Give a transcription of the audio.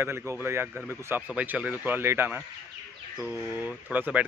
था, लेकिन वो बोला यार घर में कुछ साफ़ सफाई चल रही है तो थोड़ा लेट आना। तो थोड़ा सा बैठ।